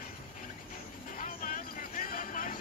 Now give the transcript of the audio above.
How am I ever gonna pay back my